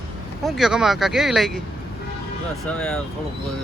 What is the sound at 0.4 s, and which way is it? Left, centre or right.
Speech, centre.